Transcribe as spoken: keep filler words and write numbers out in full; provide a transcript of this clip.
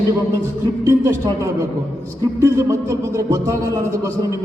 ಸ್ಕ್ರಿಪ್ಟಿಂದ start ಆಗಬೇಕು. Script ಇಲ್ಲದೆ ಮಧ್ಯದಲ್ಲಿ ಬಂದರೆ ಗೊತ್ತಾಗಲ್ಲ ಅನ್ನೋದಕ್ಕೋಸ್ಕರ ನಿಮ್ಮ.